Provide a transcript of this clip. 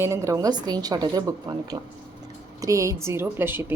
வேணுங்கிறவங்க ஸ்க்ரீன்ஷாட் எடுத்து புக் பண்ணிக்கலாம். 380 plus shipping.